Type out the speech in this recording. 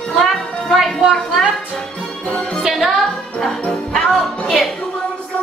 Left, right, walk left. Stand up, out, in.